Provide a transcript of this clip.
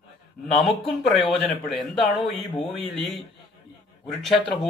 നമുക്കും പ്രയോജനപ്പെടുക. എന്താണോ ഈ ഭൂമിയിൽ, ഈ കുരുക്ഷേത്ര.